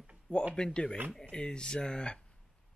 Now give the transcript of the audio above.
What I've been doing is